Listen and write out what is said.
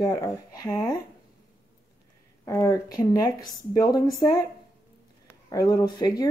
Got our hat, our K'Nex building set, our little figure.